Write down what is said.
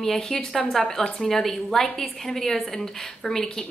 Me a huge thumbs up. It lets me know that you like these kind of videos and for me to keep